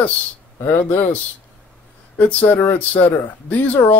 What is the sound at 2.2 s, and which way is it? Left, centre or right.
Speech, left.